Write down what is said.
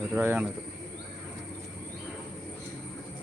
രൂപയാണിത്.